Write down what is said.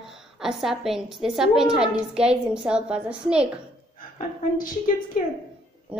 A serpent. The serpent had disguised himself as a snake. And did she get scared?